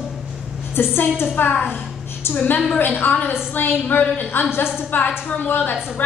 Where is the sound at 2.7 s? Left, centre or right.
Left.